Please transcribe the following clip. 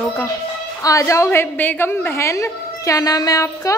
का। आ जाओ भाई बेगम बहन, क्या नाम है आपका?